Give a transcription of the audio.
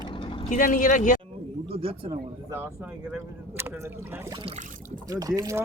কি জানি এরা গিয়ে বুদ্ধ দেখছে না মনে হয়। যাওয়ার সময় গ্রামে। দিয়ে।